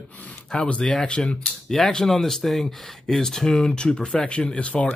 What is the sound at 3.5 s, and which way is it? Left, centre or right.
Speech, left.